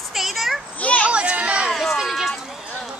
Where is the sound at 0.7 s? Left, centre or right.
Left.